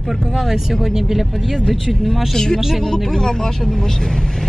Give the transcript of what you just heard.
Паркувалася сьогодні біля під'їзду, чуть Машину Чуть не машину не влупила Машину машину.